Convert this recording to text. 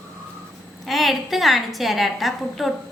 ഞാൻ എടുത്ത് കാണിച്ചു തരാം കേട്ടോ. പുട്ട്.